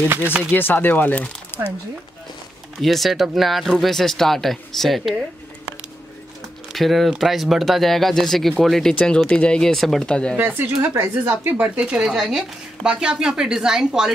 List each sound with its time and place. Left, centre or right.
0.1 s speech: right
0.5 s speech: left
2.8 s speech: centre
6.7 s speech: centre
10.3 s speech: right
11.6 s speech: centre